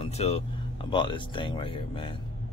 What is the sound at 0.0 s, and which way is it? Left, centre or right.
Speech, left.